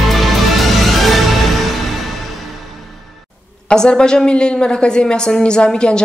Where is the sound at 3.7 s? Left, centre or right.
Centre.